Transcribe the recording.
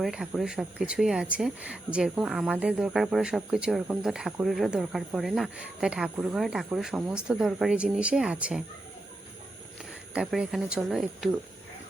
ঠাকুরের সব কিছুই আছে। যেরকম আমাদের দরকার পড়ে সব কিছু, ওরকম তো ঠাকুরেরও দরকার পড়ে না। তাই ঠাকুর ঘরে ঠাকুরের সমস্ত দরকারি জিনিসই আছে। তারপরে এখানে চলো একটু।